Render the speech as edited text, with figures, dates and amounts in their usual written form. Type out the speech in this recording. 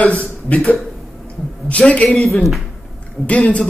Because Jake ain't even getting to the